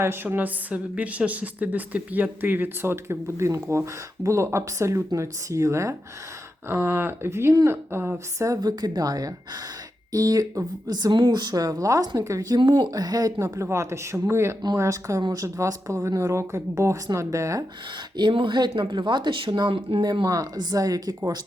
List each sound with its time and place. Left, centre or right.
0.0 s speech: right
8.6 s a woman's voice: right
10.8 s a woman's voice: right
13.4 s a woman's voice: right
15.2 s speech: right
15.4 s a woman's voice: right
18.2 s speech: right